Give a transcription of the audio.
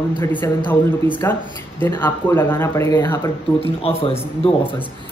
37,000 rupees का, then आपको लगाना पड़ेगा यहाँ पर 2-3 ऑफर्स, 2 ऑफर्स।